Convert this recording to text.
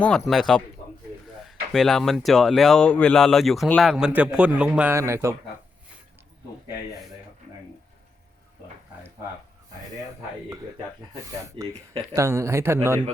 มอดนะครับ เวลามันเจาะแล้วเวลาเราอยู่ข้างล่างมันจะพ่นลงมานะครับ ครับ ถูกใจใหญ่เลยครับนั่ง ตรวจถ่ายภาพถ่ายแล้วถ่ายอีกจัดแล้วจัดอีก ตั้งให้ท่านนอน